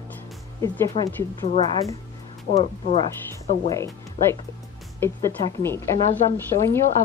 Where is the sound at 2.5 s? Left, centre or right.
Left.